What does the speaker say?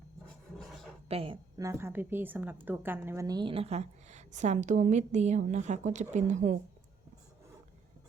8 นะคะพี่ๆสำหรับตัวกันในวันนี้นะคะ3ตัวเม็ดเดียวนะคะก็จะเป็น6